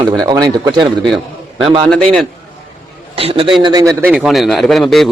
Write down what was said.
တခွက် organize တကွက်ထဲတော့ ဘယ်သူပေးတော့ member 2 သိန်းနဲ့ 2 သိန်း 2 သိန်းပဲ 1 သိန်းနဲ့ခေါင်းနေတယ်နော်။ အဲ့ဒီခွက်မပေးဘူး။